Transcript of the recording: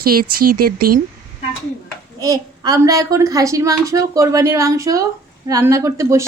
খেয়েছি ঈদের দিন। আমরা এখন খাসির মাংস, কোরবানির মাংস রান্না করতে বসে।